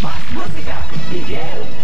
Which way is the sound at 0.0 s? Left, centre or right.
Centre.